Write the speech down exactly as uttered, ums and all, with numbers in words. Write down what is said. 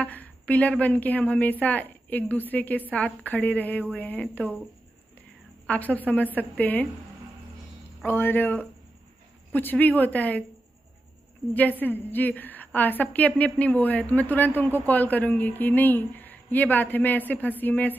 Pillar बन के हम हमेशा एक दूसरे के साथ खड़े रहे हुए हैं, तो आप सब समझ सकते हैं। और कुछ भी होता है, जैसे जी आ, सबकी अपनी अपनी वो है, तो मैं तुरंत उनको कॉल करूँगी कि नहीं ये बात है, मैं ऐसे फंसी, मैं ऐसे।